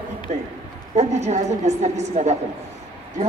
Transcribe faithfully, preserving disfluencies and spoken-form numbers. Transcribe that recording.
Gitmeyin. Önce cihazın göstergesine bakın.